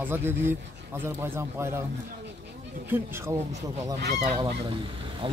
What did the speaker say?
Azad edib, Azərbaycan bayrağını bütün işğal olunmuş torpaqlarımıza dalğalandıracağıq.